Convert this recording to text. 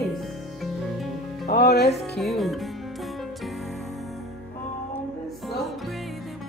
Oh, that's cute. Oh, that's so.